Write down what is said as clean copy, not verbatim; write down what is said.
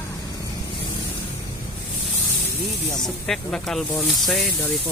Ini dia stek bakal bonsai dari.